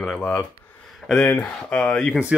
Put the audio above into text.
That I love. And then you can see